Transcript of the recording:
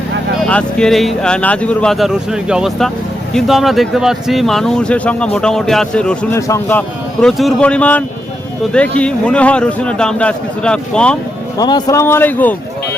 আজকের এই নাজিরপুর বাজার রসুনের কি অবস্থা। কিন্তু আমরা দেখতে পাচ্ছি মানুষের সংখ্যা মোটামুটি আছে, রসুনের সংখ্যা প্রচুর পরিমাণ। তো দেখি মনে হয় রসুনের দামটা আজ কিছুটা কম। মামা আসসালামু আলাইকুম।